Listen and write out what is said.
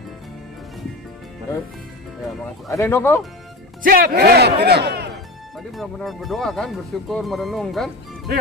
Ya, makasih. Ada yang dongkol? Siap. Siap, tidak. Tadi benar-benar berdoa kan, bersyukur, merenung kan?